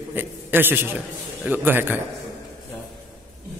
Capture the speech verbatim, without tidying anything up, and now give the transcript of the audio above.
Yeah, sure, sure, sure. Go, go ahead, go ahead.